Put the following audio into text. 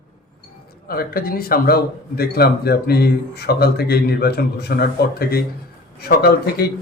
আর একটা জিনিস আমরাও দেখলাম যে আপনি সকাল থেকেই, নির্বাচন ঘোষণার পর থেকেই সকাল থেকেই।